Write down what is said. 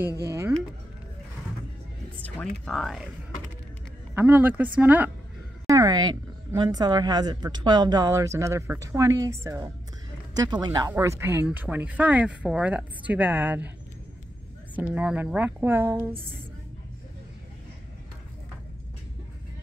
It's 25. I'm gonna look this one up. All right, one seller has it for $12, another for 20, so definitely not worth paying 25 for. That's too bad. Some Norman Rockwells.